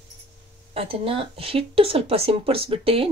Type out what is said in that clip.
ಅದನ್ನು ಹಿಟ್ಟು ಸ್ವಲ್ಪ ಸಿಂಪಡಿಸ್ಬಿಟ್ಟೇ.